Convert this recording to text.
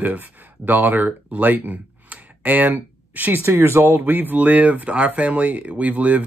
Daughter, Layton. And she's 2 years old. We've lived, our family, we've lived